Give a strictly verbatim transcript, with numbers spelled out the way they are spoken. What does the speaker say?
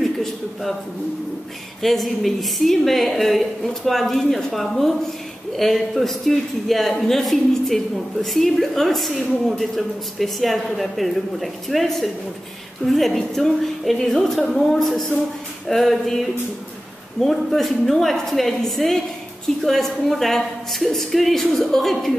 Que je ne peux pas vous, vous résumer ici, mais euh, en trois lignes, en trois mots, elle postule qu'il y a une infinité de mondes possibles. Un de ces mondes est un monde spécial qu'on appelle le monde actuel, c'est le monde où nous habitons, et les autres mondes, ce sont euh, des mondes possibles non actualisés qui correspondent à ce que, ce que les choses auraient pu